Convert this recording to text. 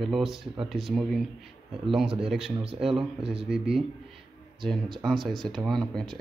Velocity that is moving along the direction of the arrow, this is VB. Then the answer is 31.8.